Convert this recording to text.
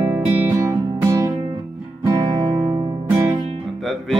Quantas